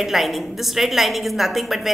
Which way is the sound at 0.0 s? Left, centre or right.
Centre.